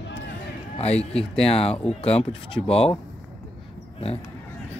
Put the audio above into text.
Aí que tem o campo de futebol, né?